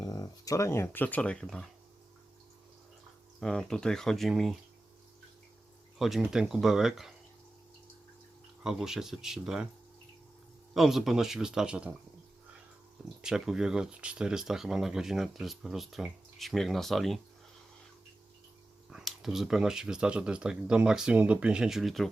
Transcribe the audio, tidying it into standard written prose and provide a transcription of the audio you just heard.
Wczoraj nie, przedwczoraj chyba. A tutaj chodzi mi ten kubełek HW603B. On w zupełności wystarcza tam. Przepływ jego 400 chyba na godzinę to jest po prostu śmiech na sali. To w zupełności wystarcza, to jest tak do maksimum do 50 litrów.